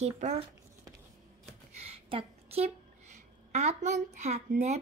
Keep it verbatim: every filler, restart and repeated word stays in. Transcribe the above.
Keeper. The keep Edmund had never.